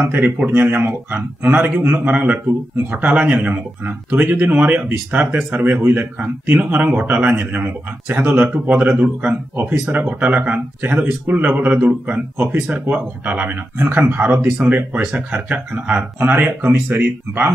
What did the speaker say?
ᱛᱮ ᱨᱤᱯᱳᱨᱴ ᱧᱮᱞ ᱧᱟᱢᱚᱜᱚᱜ ᱠᱟᱱ, ᱚᱱᱟ ᱨᱮᱜᱮ ᱩᱱᱟᱹᱜ ᱢᱟᱨᱟᱝ ᱞᱟᱹᱴᱩ ᱜᱷᱚᱴᱟᱞᱟ ᱧᱮᱞ ᱧᱟᱢᱚᱜᱚᱜ ᱠᱟᱱᱟ᱾ ᱛᱚᱵᱮ ᱡᱩᱫᱤ ᱱᱚᱣᱟ ᱨᱮᱭᱟᱜ ᱵᱤᱥᱛᱟᱨ ᱛᱮ ᱥᱟᱨᱵᱷᱮ ᱦᱩᱭ ᱞᱮᱱᱠᱷᱟᱱ ᱛᱤᱱᱟᱹᱜ ᱢᱟᱨᱟᱝ ᱜᱷᱚᱴᱟᱞᱟ ᱧᱮᱞ ᱧᱟᱢᱚᱜᱚᱜᱼᱟ, ᱪᱟᱦᱮ ᱫᱚ ᱞᱟᱹᱴᱩ ᱯᱚᱫ ᱨᱮ ᱫᱩᱲᱩᱵ ᱠᱟᱱ ᱚᱯᱷᱤᱥᱟᱨᱟᱜ ᱜᱷᱚᱴᱟᱞᱟ ᱠᱟᱱ, ᱪᱟᱦᱮ ᱫᱚ ᱥᱠᱩᱞ ᱞᱮᱵᱮᱞ ᱨᱮ ᱫᱩᱲᱩᱵ ᱠᱟᱱ ᱚᱯᱷᱤᱥᱟᱨ ᱠᱚᱣᱟᱜ ᱜᱷᱚᱴᱟᱞᱟ ᱢᱮᱱᱟᱜ᱾ ᱢᱮᱱᱠᱷᱟᱱ ᱵᱷᱟᱨᱚᱛ ᱫᱤᱥᱚᱢ ᱨᱮᱭᱟᱜ ᱯᱚᱭᱥᱟ ᱠᱷᱚᱨᱪᱟᱜ ᱠᱟᱱᱟ ᱟᱨ ᱚᱱᱟ ᱨᱮᱭᱟᱜ ᱠᱟᱹᱢᱤ ᱥᱟᱹᱨᱤ ᱵᱟᱝ।